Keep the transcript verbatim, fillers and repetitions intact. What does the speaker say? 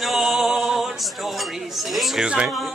Old story, sing Excuse me.